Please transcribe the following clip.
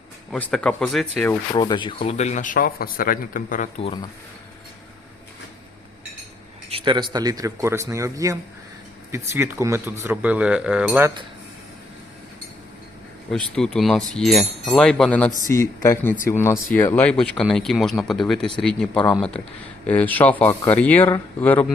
Ось така позиція у продажі. Холодильна шафа середньотемпературна. 400 літрів корисний об'єм. Підсвітку ми тут зробили LED. Ось тут у нас є лейба, не на всій техніці у нас є лейбочка, на якій можна подивитись рідні параметри. Шафа Кар'єр виробник.